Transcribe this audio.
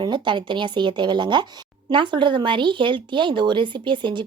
தனித்தனியாக செய்ய தேவையில்லைங்க. நான் சொல்கிறது மாதிரி ஹெல்த்தியாக இந்த ஒரு ரெசிபியை செஞ்சு.